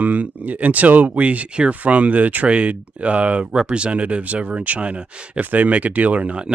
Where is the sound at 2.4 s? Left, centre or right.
Right.